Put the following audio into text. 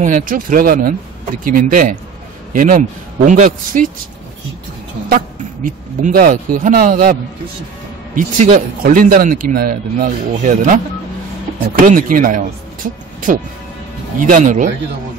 그냥 쭉 들어가는 느낌인데 얘는 뭔가 스위치 딱 뭔가 그 하나가 밑이가 걸린다는 느낌이 나야 되나고 해야 되나? 그런 느낌이 나요. 툭 툭 2단으로.